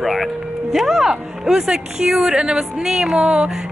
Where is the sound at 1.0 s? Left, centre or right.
Centre.